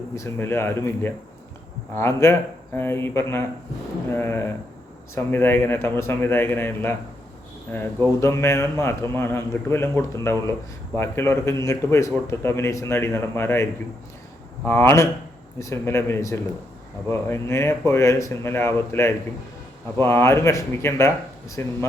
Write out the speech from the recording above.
ഈ സിനിമയിൽ ആരുമില്ല. ആകെ ഈ പറഞ്ഞ സംവിധായകനെ, തമിഴ് സംവിധായകനായുള്ള ഗൗതം മേനോൻ മാത്രമാണ് അങ്ങോട്ട് വല്ലതും കൊടുത്തിട്ടുണ്ടാവുള്ളൂ. ബാക്കിയുള്ളവർക്ക് ഇങ്ങോട്ട് പൈസ കൊടുത്തിട്ട് അഭിനയിച്ച നടീനടന്മാരായിരിക്കും ആണ് ഈ സിനിമയിൽ അഭിനയിച്ചിട്ടുള്ളത്. അപ്പോൾ എങ്ങനെ പോയാലും സിനിമ ലാഭത്തിലായിരിക്കും. അപ്പോൾ ആരും വിഷമിക്കേണ്ട, സിനിമ.